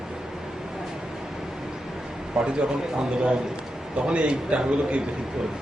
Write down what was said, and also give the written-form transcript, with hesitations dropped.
Party যখন আন্দোলন, তখন এই টাকাগুলো কি করে?